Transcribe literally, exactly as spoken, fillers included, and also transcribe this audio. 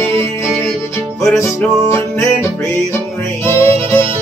For the snow and then freezing rain.